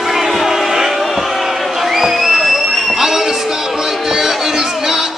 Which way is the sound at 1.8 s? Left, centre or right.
Centre.